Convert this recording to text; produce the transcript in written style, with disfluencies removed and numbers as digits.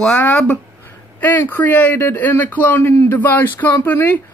Lab and created in a cloning device company.